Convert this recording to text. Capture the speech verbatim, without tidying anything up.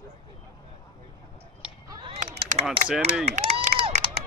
Come on, Sammy.